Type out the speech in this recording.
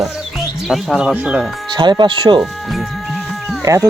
Sir 550 টাকা। 550? এত।